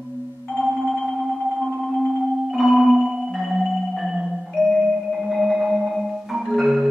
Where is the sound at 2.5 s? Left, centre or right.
Centre.